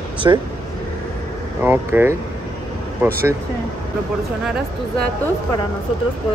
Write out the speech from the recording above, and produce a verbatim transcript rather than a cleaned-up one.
¿Sí? Ok. Pues sí. Sí. Proporcionaras tus datos para nosotros poder.